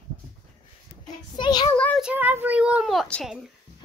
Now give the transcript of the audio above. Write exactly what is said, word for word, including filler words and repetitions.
Say hello to everyone watching.